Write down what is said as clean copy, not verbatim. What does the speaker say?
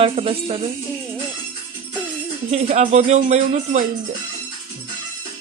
Arkadaşları. Abone olmayı unutmayın de.